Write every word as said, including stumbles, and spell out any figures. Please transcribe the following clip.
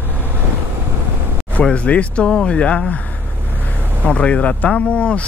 Pues listo, ya nos rehidratamos.